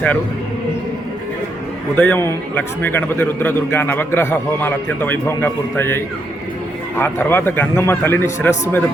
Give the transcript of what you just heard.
ఉదయం లక్ష్మీ గణపతి రుద్రదుర్గా నవగ్రహ హోమాలు అత్యంత వైభవంగా పూర్తయ్యాయి. ఆ తర్వాత గంగమ్మ తల్లిని శిరస్సు మీద